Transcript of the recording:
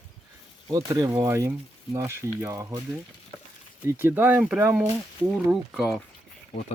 Отриваємо наші ягоди і кидаємо прямо у рукав.